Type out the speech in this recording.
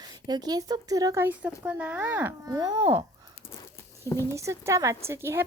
여기에 쏙 들어가 있었구나. 오, 지민이 숫자 맞추기.